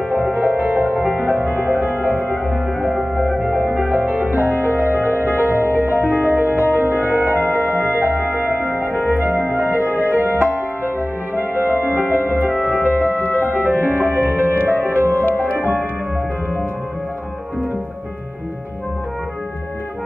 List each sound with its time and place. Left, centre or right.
0.1 s music: right
3.5 s music: right
7.3 s music: left
9.1 s music: right
13.2 s music: left
13.7 s music: right
15.2 s music: left
15.5 s music: right